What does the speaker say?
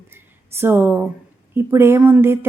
So ఇప్పుడు ఏముంది?